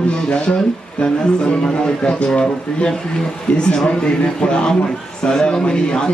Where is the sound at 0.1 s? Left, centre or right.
Left.